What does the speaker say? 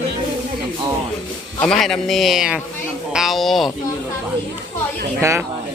น้ำอ้อย เอามาให้น้ำเนียเอา ที่มีรสหวาน ฮะ